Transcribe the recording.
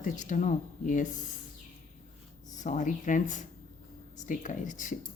தைச்சிட்டனோ? S, sorry friends, mistake ஆயிடுச்சு.